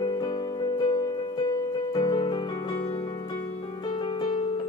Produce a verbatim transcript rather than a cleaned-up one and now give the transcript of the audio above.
(no speech)